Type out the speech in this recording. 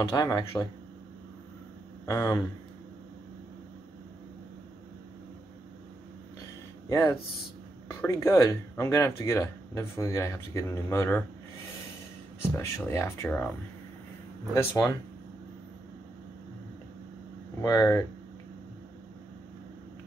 On time, actually. Yeah, it's pretty good. I'm gonna have to get definitely gonna have to get a new motor, especially after this one, where it